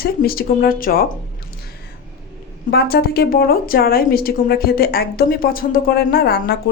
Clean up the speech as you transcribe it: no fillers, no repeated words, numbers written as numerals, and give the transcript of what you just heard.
মিষ্টি কুমড়ার চপ। বাচ্চা থেকে বড় যারাই মিষ্টি কুমড়া খেতে একদমই পছন্দ করেন না, রান্না।